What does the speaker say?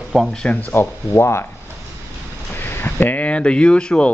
Functions of y. And the usual.